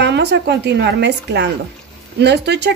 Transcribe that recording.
Vamos a continuar mezclando. No estoy checando.